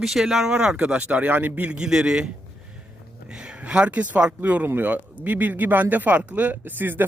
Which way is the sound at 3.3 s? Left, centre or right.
Centre.